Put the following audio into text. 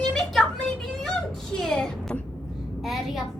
Yemek yapmayı bilmiyorum ki. Eğer yap.